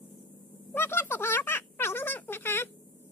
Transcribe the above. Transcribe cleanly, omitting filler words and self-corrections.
เมื่อเคลือบเสร็จแล้วก็ปล่อยให้แห้งนะคะ